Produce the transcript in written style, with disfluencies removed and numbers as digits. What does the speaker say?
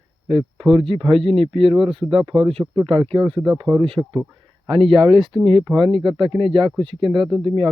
4G 5G नेपियरवर सुद्धा फवारू शकतो, टाळक्यावर सुद्धा फवारू शकतो. आणि ज्यावेळेस तुम्ही हे फवारणी करता की नाही, ज्या कृषी केंद्रातून तुम्ही.